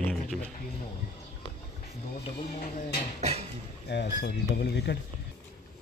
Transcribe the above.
وچ۔ دو ڈبل مور رہے نیں، sorry, double wicket.